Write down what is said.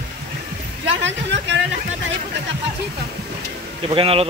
Yo antes no quiero las patas ahí porque está pachito. ¿Y por qué no al otro?